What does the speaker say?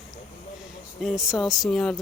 Sağ olsun yardım.